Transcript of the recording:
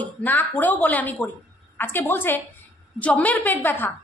না করেও বলে আমি করি। আজকে বলছে জম্মের পেট ব্যথা।